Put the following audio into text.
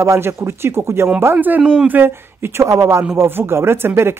Nabanje ku rukiko kugira ngo mbanze numve icyo aba bantu bavuga, uretse mbereke.